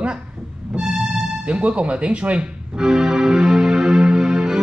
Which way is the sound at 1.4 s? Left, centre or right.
Right.